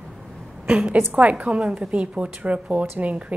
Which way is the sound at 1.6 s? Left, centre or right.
Right.